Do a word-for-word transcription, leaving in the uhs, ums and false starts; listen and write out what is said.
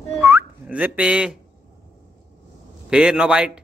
जिप्पी, फिर no bite.